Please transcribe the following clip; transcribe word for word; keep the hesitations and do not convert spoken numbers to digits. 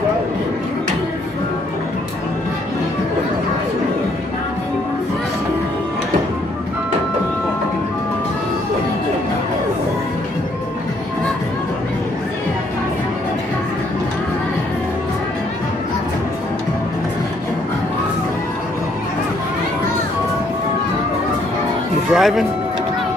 You driving?